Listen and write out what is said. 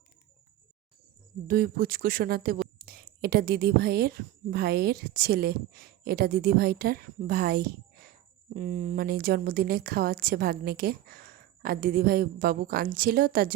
দুই পুচকু শোনাতে। এটা দিদিভাইয়ের ভাইয়ের ছেলে, এটা দিদিভাইটার ভাই, মানে জন্মদিনে খাওয়াচ্ছে ভাগ্নেকে। আর দিদিভাই বাবু কাঁদছিল, তার।